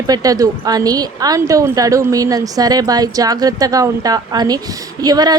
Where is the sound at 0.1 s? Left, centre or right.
Centre.